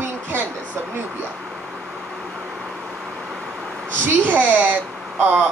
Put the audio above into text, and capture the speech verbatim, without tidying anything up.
Queen Candace of Nubia. She had uh,